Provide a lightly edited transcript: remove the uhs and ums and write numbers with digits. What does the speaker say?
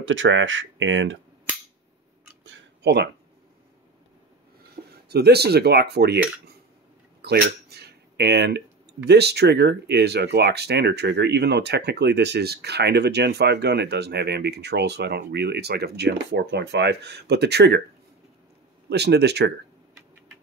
The trash and hold on. So this is a Glock 48, clear. And this trigger is a Glock standard trigger, even though technically this is kind of a Gen 5 gun. It doesn't have ambi control, so I don't really, it's like a Gen 4.5. But the trigger, listen to this trigger.